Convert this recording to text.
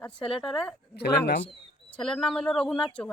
আর ছেলেটারে ধরা ছেলের নাম? হয়েছে। ছেলের নাম হলো রঘুনাথ চৌহান।